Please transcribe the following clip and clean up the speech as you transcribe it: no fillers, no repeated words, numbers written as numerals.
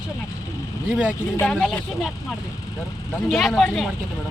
ನೀವೇ ಹಾಕಿದ್ರಿ ನನ್ನ ಮೇಲೆ ಕೇಸು. ಯಾಕೆ ಮಾಡಿದೆ? ಯಾರು? ನನ್ನ ಜಾಗ ನಾನು ಕ್ಲೀನ್ ಮಾಡ್ಕೊಂಡೆ ಮೇಡಮ್.